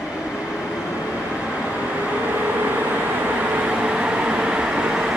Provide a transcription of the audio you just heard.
(no speech)